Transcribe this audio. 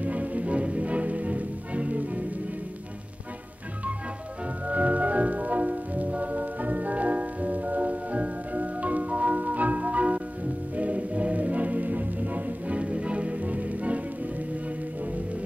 (no speech)